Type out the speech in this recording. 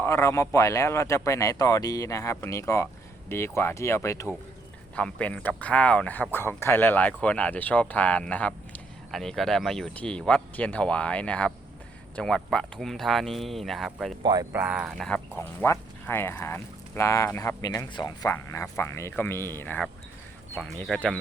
เรามาปล่อยแล้วเราจะไปไหนต่อดีนะครับวันนี้ก็ดีกว่าที่เอาไปถูกทำเป็นกับข้าวนะครับ ของใครหลาย ๆ คนอาจจะชอบทานนะครับ อันนี้ก็ได้มาอยู่ที่วัดเทียนถวายนะครับ จังหวัดปทุมธานีนะครับ ก็จะปล่อยปลานะครับของวัดให้อาหารปลานะครับ มีทั้งสองฝั่งนะครับ ฝั่งนี้ก็มีนะครับ ฝั่งนี้ก็จะ